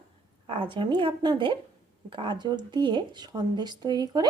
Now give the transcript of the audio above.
আজ আমি আপনাদের গাজর দিয়ে সন্দেশ তৈরি করে।